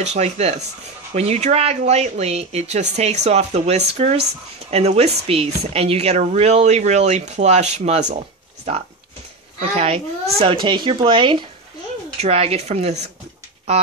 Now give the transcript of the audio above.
Like this. When you drag lightly, it just takes off the whiskers and the wispies, and you get a really, really plush muzzle. Stop. Okay, so take your blade, drag it from this